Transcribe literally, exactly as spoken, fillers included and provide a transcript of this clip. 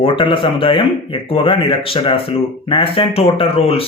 ఓటర్ల సముదాయం ఎక్కువగా నిరక్షరాస్యులు. Nascent voter rolls.